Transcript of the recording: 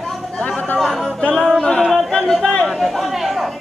Tallang tallu tae.